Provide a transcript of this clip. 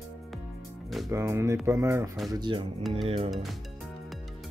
Eh ben, on est pas mal, enfin je veux dire, on est.